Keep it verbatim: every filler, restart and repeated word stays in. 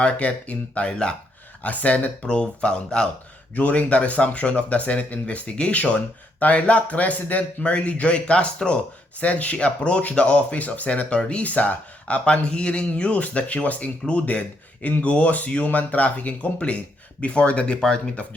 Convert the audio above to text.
Market in Tarlac, a Senate probe found out. During the resumption of the Senate investigation, Tarlac resident Merly Joy Castro said she approached the office of Senator Risa upon hearing news that she was included in Guo's human trafficking complaint before the Department of